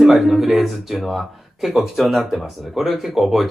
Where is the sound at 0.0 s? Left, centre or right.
Centre.